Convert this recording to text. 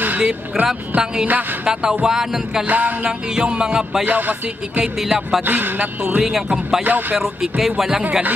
Lhipkram. Tangina, tatawanan ka lang ng iyong mga bayaw kasi ikay tila bading, naturingan kang bayaw pero ikay walang galing.